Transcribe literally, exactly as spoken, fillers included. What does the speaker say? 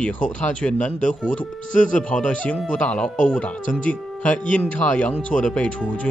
以后，他却难得糊涂，私自跑到刑部大牢殴打曾静，还阴差阳错的被处决。